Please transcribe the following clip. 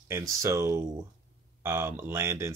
And so Landon